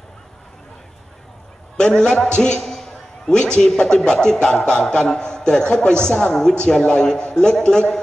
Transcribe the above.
เป็นลัทธิ วิธีปฏิบัติที่ต่างๆกัน แต่เขาไปสร้างวิทยาลัยเล็กๆ